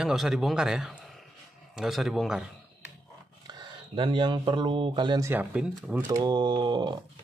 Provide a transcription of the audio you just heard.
Nggak usah dibongkar ya, nggak usah dibongkar. Dan yang perlu kalian siapin untuk